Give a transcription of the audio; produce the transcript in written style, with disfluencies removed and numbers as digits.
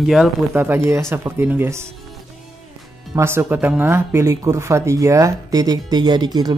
Tinggal putar aja ya seperti ini guys. Masuk ke tengah, pilih kurva 3, titik 3 di kiri.